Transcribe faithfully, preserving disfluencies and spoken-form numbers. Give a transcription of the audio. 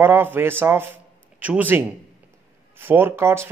Of ways of choosing four cards.